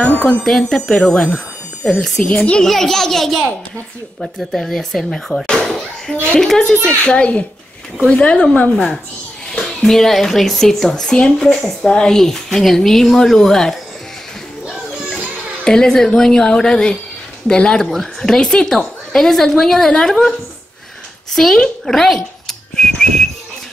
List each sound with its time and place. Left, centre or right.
0.4 s a woman's voice: centre
2.2 s a woman's voice: left
2.6 s a woman's voice: centre
7.1 s a woman's voice: left
9.5 s a woman's voice: centre
15.6 s a woman's voice: centre